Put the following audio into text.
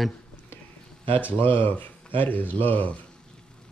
That's love. That is love.